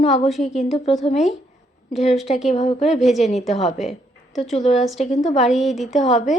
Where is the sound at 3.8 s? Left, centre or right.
Centre.